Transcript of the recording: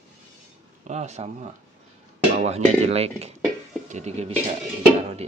Wah, sama. Bawahnya jelek, jadi gak bisa ditaruh di.